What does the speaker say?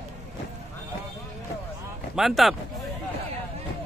Mantap.